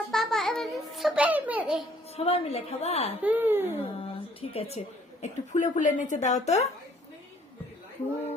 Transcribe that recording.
বাবা, সবাই মিলে। সবাই মিলে খাবা? ঠিক আছে, একটু ফুলে ফুলে নেচে দাও তো।